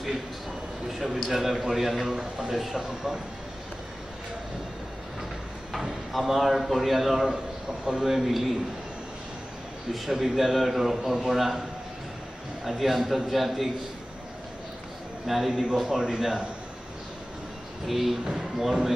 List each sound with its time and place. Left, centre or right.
0.8 s a man's voice: centre
5.7 s speech: centre
9.9 s speech: centre
12.6 s speech: centre
15.2 s speech: centre
15.6 s a man's voice: centre
17.8 s speech: centre